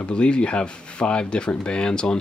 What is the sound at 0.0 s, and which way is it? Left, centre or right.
Speech, left.